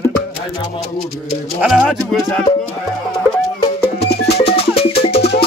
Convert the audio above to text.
Ala ha ji wee sa.